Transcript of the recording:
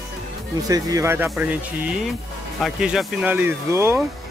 Não sei se vai dar pra gente ir. Aqui já finalizou.